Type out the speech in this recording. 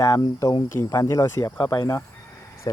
ามตรงกิ่งพันธุ์ที่เราเสียบเข้าไปเนาะ เสร็จ